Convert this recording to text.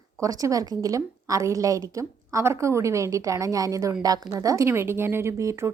കുറച്ച് പേർക്കെങ്കിലും അറിയില്ലായിരിക്കും. അവർക്ക് കൂടി വേണ്ടിയിട്ടാണ് ഞാനിത് ഉണ്ടാക്കുന്നത്. ഇതിനു വേണ്ടി ഞാനൊരു ബീട്രൂട്ട്.